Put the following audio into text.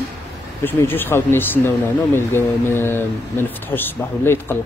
باش ما يجوش خاوتنا يستناونا هنا وما يلقاو ما نفتحوش الصباح ولا يتقلقوا.